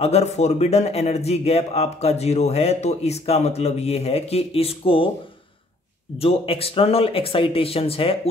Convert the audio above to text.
अगर forbidden energy gap आपका zero है तो इसका मतलब ये है कि इसको जो एक्सटर्नल एक्साइटेशंस है।